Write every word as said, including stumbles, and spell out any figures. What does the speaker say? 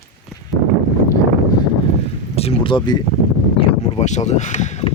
Bizim burada bir yağmur başladı.